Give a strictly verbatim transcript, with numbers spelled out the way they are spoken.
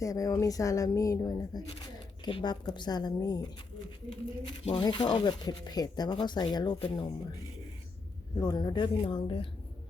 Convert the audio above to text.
แต่ไปว่ามีซาลามี่ด้วยนะคะ เคบับกับซาลามี่ บอกให้เขาเอาแบบเผ็ดๆ แต่ว่าเขาใส่ยาโลเป็นนมอะหล่นแล้วเด้อพี่น้องเด้อ